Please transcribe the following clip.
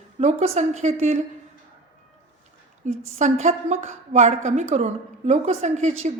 लोकसंख्येतील संख्यात्मक वाढ कमी करून लोकसंख्येची.